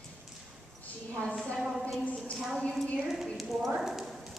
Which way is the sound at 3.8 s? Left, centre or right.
Centre.